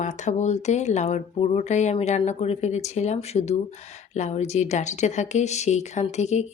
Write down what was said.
মাথা বলতে লাউয়ের পুরোটাই আমি রান্না করে ফেলেছিলাম, শুধু লাউয়ের যে ডাঁটিটা থাকে সেইখান থেকে।